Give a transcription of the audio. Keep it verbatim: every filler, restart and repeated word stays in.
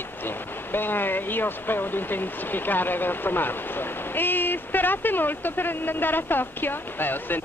Beh, io spero di intensificare verso marzo. E sperate molto per andare a Tokyo? Beh, ho sentito.